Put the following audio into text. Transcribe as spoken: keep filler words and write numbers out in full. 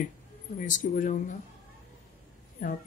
तो मैं इसके ऊपर जाऊँगा, यहाँ।